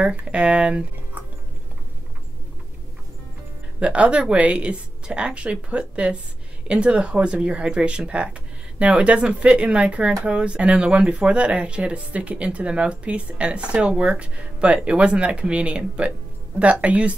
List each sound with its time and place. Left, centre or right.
0.0 s speech: right
3.8 s speech: right